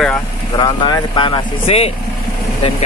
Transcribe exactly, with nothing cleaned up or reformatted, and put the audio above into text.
Ya, trontone dipanasi sik. Dan.